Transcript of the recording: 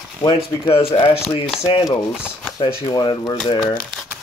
Went because Ashley's sandals that she wanted were there.